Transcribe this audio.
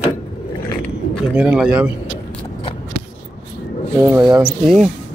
Y miren la llave. Miren la llave. Y